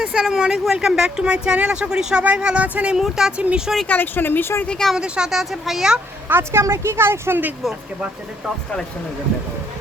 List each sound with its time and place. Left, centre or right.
0.0 s speech: centre
3.8 s speech: left
4.6 s a woman's voice: centre
4.9 s speech: centre
6.2 s speech: right
6.6 s speech: right